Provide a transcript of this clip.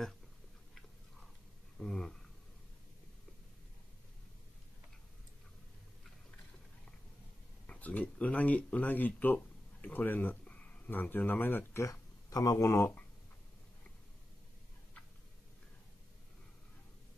うん。次、うなぎと、これなんていう名前だっけ、卵の。